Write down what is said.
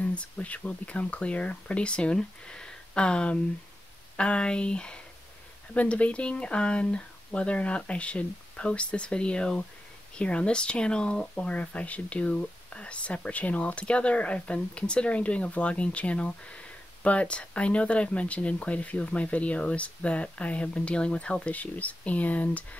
Which will become clear pretty soon. I have been debating on whether or not I should post this video here on this channel or if I should do a separate channel altogether. I've been considering doing a vlogging channel, but I know that I've mentioned in quite a few of my videos that I have been dealing with health issues, and